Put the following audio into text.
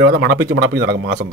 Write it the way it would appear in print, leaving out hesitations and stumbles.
മണപ്പിച്ച് മണപ്പിച്ച് നടക്കും മാസം.